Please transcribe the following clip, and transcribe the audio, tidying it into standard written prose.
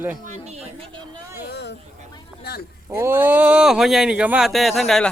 เลย โอ้พ่อใหญ่นี่ก็มาแต่ทางใดล่ะ?